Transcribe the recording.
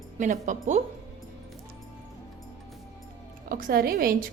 మినప్పప్పు ఒకసారి వేయించు.